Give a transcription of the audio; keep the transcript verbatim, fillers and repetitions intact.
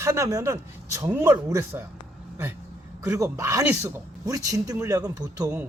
하나면은 정말 오래 써요. 네. 그리고 많이 쓰고. 우리 진딧물약은 보통.